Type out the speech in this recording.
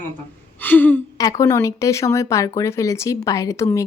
এখন অনেকটাই সময় পার করে ফেলেছি, বাইরে তো মেঘ।